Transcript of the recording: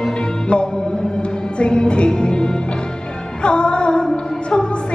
龍正田，盼沖。